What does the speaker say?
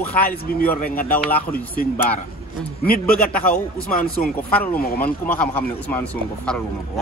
Xaalis bi mu yor rek nga daw laaxatu ci sëñ Baara. Nit bëgg a taxaw Ousmane Sonko faralu ma ko, man ku ma xam-xam ne Ousmane Sonko faralu ma ko.